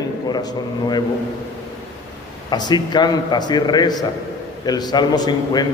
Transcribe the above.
Un corazón nuevo. Así canta, así reza el Salmo 50.